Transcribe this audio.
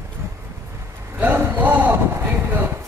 Allahu Ekber.